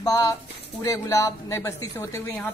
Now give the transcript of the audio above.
पूरे गुलाब नई बस्ती से होते हुए यहाँ।